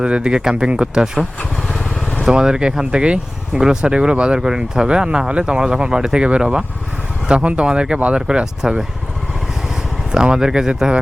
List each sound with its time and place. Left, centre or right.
0.0 s speech: centre
10.1 s speech: centre